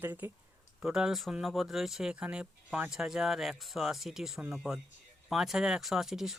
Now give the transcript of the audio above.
Total শূন্যপদ রয়েছে এখানে 5180টি শূন্যপদ। 5180টি।